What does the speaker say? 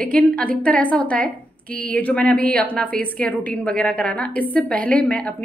लेकिन अधिकतर ऐसा होता है कि ये जो मैंने अभी अपना face care routine वगैरह कराना, इससे पहले मैं अपनी